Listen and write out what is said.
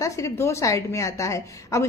सिर्फ दो साइड में आता है। अब।